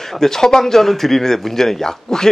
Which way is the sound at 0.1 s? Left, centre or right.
Centre.